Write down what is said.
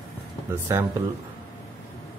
The sample.